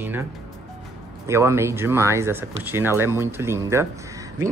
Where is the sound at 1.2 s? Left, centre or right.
Centre.